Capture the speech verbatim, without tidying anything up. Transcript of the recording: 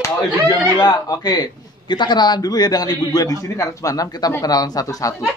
Oh, Ibu Jamila. Oke. Kita kenalan dulu ya dengan ibu-ibu yang di sini karena cuma enam, kita mau kenalan satu-satu.